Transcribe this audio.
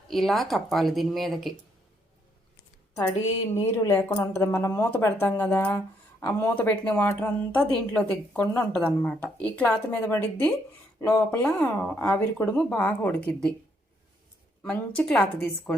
ఇలా కప్పాలి దీని మీదకి. తడి నీరు లేకుండా ఉంటుంది. మనం మూత పెడతాం కదా, ఆ మూత పెట్టిన వాటర్ అంతా దీంట్లో దిగకుండా ఉంటుంది అనమాట. ఈ క్లాత్ మీద పడిద్ది, లోపల ఆవిరి కుడుము బాగా ఉడికిద్ది. మంచి క్లాత్ తీసుకోండి.